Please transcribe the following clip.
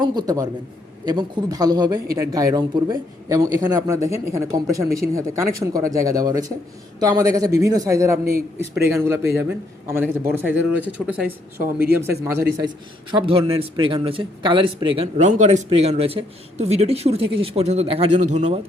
রং করতে পারবেন এবং খুব ভালোভাবে এটার গায়ে রং পড়বে। এবং এখানে আপনারা দেখেন, এখানে কম্প্রেসার মেশিনের সাথে কানেকশন করার জায়গা দেওয়া রয়েছে। তো আমাদের কাছে বিভিন্ন সাইজের আপনি স্প্রে গানগুলো পেয়ে যাবেন। আমাদের কাছে বড় সাইজেরও রয়েছে, ছোটো সাইজ সহ মিডিয়াম সাইজ, মাঝারি সাইজ, সব ধরনের স্প্রে গান রয়েছে, কালার স্প্রে গান, রং করার স্প্রে গান রয়েছে। তো ভিডিওটি শুরু থেকে শেষ পর্যন্ত দেখার জন্য ধন্যবাদ।